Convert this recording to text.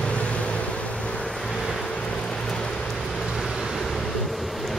(no speech)